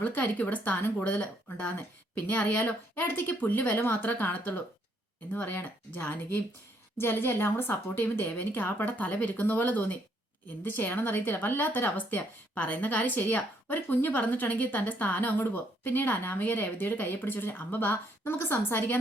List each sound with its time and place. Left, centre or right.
0.0 s speech: left